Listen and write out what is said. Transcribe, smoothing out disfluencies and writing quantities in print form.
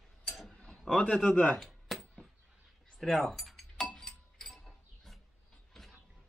Вот это да. Встрял.